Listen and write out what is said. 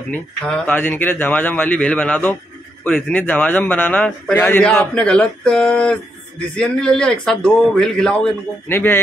अपनी। हाँ। तो आज इनके लिए झमाझम वाली भेल बना दो और इतनी झमाझम बनाना। पर यार भैया आपने गलत डिसीजन नहीं ले लिया, एक साथ दो भेल खिलाओगे इनको? नहीं भैया।